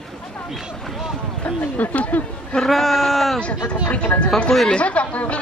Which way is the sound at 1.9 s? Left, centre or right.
Left.